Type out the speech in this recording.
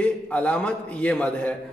अलामत ये मद है।